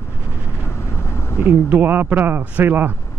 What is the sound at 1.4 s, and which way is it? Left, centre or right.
Speech, right.